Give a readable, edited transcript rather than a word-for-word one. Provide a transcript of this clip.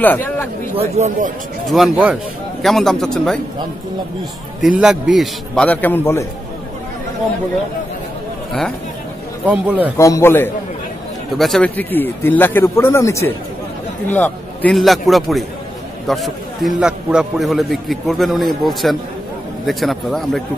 জুয়ান বয়স। কেমন দাম চাচ্ছেন ভাই? 3 লাখ 20। বাজার কেমন বলে? কম বলে। হ্যাঁ, কম বলে। কম বলে। তো বেচা বিক্রি কি 3 লাখের উপরে না নিচে? 3 লাখ। 3 লাখ পুরাপুরি। দর্শক, 3 লাখ পুরাপুরি হলে বিক্রি করবেন উনি বলছেন। দেখছেন আপনারা, আমরা একটু।